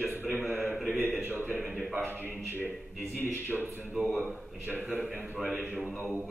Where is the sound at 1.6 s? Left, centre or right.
Centre.